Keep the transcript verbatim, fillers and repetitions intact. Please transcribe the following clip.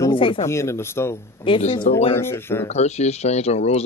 Do it with Let me tell you something. a pen in the store. I mean, The in If it's store the, the currency voided, exchange. the currency exchange on Rosa.